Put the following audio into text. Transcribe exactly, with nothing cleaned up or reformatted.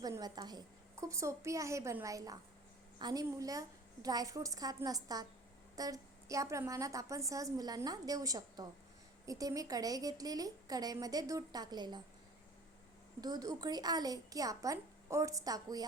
बनवत आहे. खूप सोपी आहे बनवायला आणि मुलं ड्रायफ्रूट्स खात नसतात, तर या प्रमाणात आपण सहज मुलांना देऊ शकतो. इथे मी कढई घेतलेली, कढईमध्ये दूध टाकलेलं. दूध उकळी आले की आपण ओट्स टाकूया.